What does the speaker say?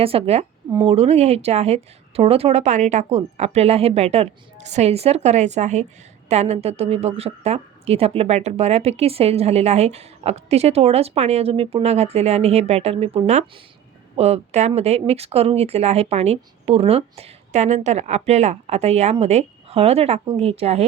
या सगळ्या मोडून घ्यायच्या आहेत. थोडं थोडं पाणी टाकून आपल्याला हे बॅटर सैलसर करायचं आहे. त्यानंतर तुम्ही बघू शकता की इथं आपलं बॅटर बऱ्यापैकी सैल झालेलं आहे. अतिशय थोडंच पाणी अजून मी पुन्हा घातलेलं आहे आणि हे बॅटर मी पुन्हा त्यामध्ये मिक्स करून घेतलेलं आहे पाणी पूर्ण. त्यानंतर आपल्याला आता यामध्ये हळद टाकून घ्यायची आहे.